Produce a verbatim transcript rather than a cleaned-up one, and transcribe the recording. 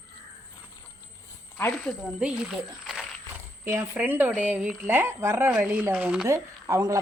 அடுத்தது வந்து இது என் ஃப்ரெண்டோடைய வீட்டில் வர்ற வழியில் வந்து அவங்கள.